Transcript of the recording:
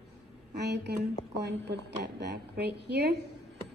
Now you can go and put that back right here.